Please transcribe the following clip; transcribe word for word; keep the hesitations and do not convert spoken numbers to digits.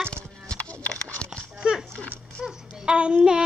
And then.